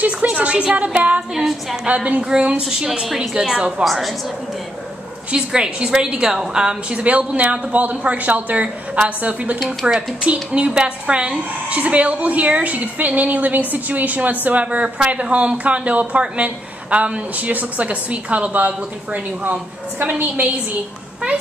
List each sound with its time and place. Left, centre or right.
0.0 s speech: right
1.3 s a woman's voice: centre
2.0 s speech: right
2.6 s a woman's voice: centre
3.8 s a woman's voice: centre
5.3 s speech: centre; by 20.5 s right